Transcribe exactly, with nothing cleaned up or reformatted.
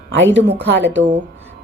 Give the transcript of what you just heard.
ఐదు ముఖాలతో.